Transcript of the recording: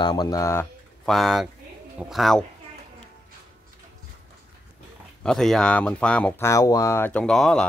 Mình pha một thau. Đó thì mình pha một thau, trong đó là.